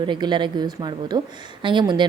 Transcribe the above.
ರೆಗ್ಯುಲರಾಗಿ ಯೂಸ್ ಮಾಡ್ಬೋದು. ಹಾಗೆ ಮುಂದೆ.